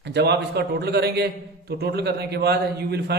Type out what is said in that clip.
जब आप इसका टोटल करेंगे तो टोटल करने के बाद you will find.